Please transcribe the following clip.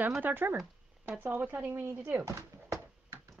Done with our trimmer. That's all the cutting we need to do.